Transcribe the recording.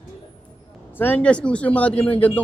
So yan guys, kung gusto nyo makatikim ng ganitong